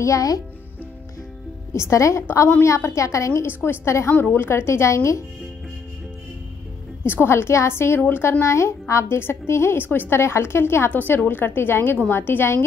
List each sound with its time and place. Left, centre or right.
0.0 s speech: left
1.7 s a woman's voice: left
7.1 s a woman's voice: left
10.9 s a woman's voice: left